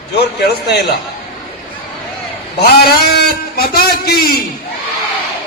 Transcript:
ಜೋರ್ ಕೇಳಿಸ್ತಾ ಇಲ್ಲ. ಭಾರತ್ ಮಾತಾ ಕಿ.